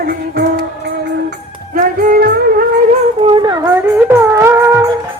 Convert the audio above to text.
Hari বল, জয় জয় Radha Raman Hari বল।